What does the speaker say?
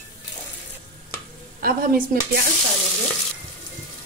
अब हम इसमें प्याज डालेंगे।